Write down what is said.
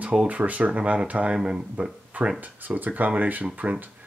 Hold for a certain amount of time, but print. So it's a combination print.